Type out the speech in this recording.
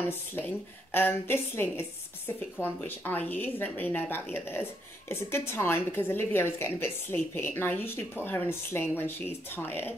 On a sling. This sling is a specific one which I use. I don't really know about the others. It's a good time because Olivia is getting a bit sleepy and I usually put her in a sling when she's tired.